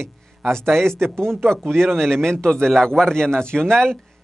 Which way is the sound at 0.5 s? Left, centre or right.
Centre.